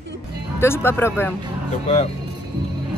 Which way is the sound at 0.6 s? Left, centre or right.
Centre.